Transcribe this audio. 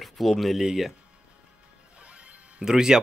В клубной лиге. Друзья,